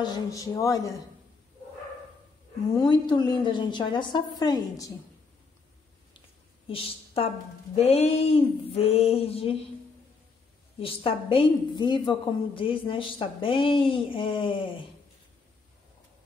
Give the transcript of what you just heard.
Gente, olha, muito linda, gente, olha essa frente. Está bem verde, está bem viva, como diz, né? Está bem.